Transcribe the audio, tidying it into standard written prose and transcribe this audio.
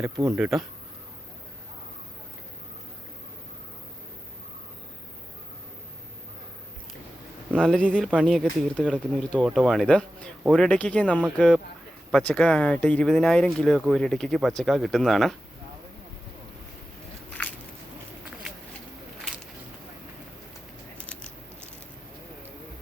നിരപ്പുണ്ട് കേട്ടോ. നല്ല രീതിയിൽ പണിയൊക്കെ തീർത്ത് കിടക്കുന്ന ഒരു തോട്ടമാണിത്. ഒരിടയ്ക്കൊക്കെ നമുക്ക് പച്ചക്കായിട്ട് 20,000 കിലോ ഒക്കെ ഒരിടയ്ക്ക് പച്ചക്ക കിട്ടുന്നതാണ്.